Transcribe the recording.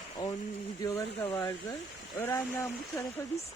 Onun videoları da vardı. Ören'den bu tarafa biz